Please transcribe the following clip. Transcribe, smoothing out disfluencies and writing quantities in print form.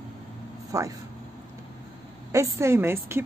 5. As same as keep.